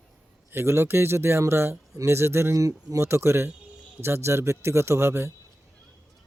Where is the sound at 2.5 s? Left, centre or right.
Right.